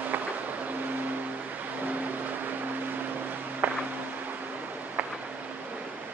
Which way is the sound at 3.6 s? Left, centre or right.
Right.